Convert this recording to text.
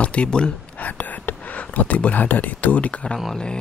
Ratibul Haddad. Ratibul Haddad itu dikarang oleh